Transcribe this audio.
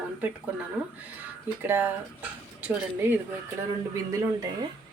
పెట్టుకున్నాను. ఇక్కడ చూడండి, ఇదిగో ఇక్కడ రెండు బిందెలు ఉంటాయి.